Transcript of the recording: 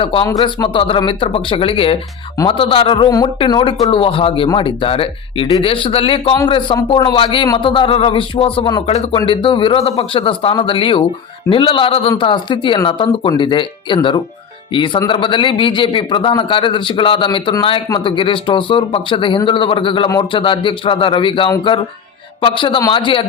ಕಾಂಗ್ರೆಸ್ ಮತ್ತು ಅದರ ಮಿತ್ರ ಪಕ್ಷಗಳಿಗೆ ಮತದಾರರು ಮುಟ್ಟಿ ನೋಡಿಕೊಳ್ಳುವ ಹಾಗೆ ಮಾಡಿದ್ದಾರೆ. ಇಡೀ ದೇಶದಲ್ಲಿ ಕಾಂಗ್ರೆಸ್ ಸಂಪೂರ್ಣವಾಗಿ ಮತದಾರರ ವಿಶ್ವಾಸವನ್ನು ಕಳೆದುಕೊಂಡಿದ್ದು, ವಿರೋಧ ಪಕ್ಷದ ಸ್ಥಾನದಲ್ಲಿಯೂ ನಿಲ್ಲಲಾರದಂತಹ ಸ್ಥಿತಿಯನ್ನು ತಂದುಕೊಂಡಿದೆ ಎಂದರು. ಈ ಸಂದರ್ಭದಲ್ಲಿ ಬಿಜೆಪಿ ಪ್ರಧಾನ ಕಾರ್ಯದರ್ಶಿಗಳಾದ ಮಿಥುನ್ ನಾಯಕ್ ಮತ್ತು ಗಿರೀಶ್ ಹೊಸೂರ್, ಪಕ್ಷದ ಹಿಂದುಳಿದ ವರ್ಗಗಳ ಮೋರ್ಚಾದ ಅಧ್ಯಕ್ಷರಾದ ರವಿ ಗಾಂವ್ಕರ್, ಪಕ್ಷದ ಮಾಜಿ.